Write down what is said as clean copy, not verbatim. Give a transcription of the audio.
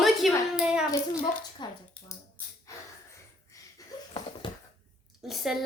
Kim ne yaptı? Kesin bok çıkaracak bu arada. Liseli.